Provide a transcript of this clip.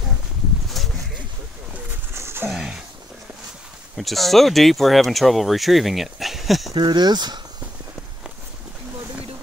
Which is so deep we're having trouble retrieving it. Here it is.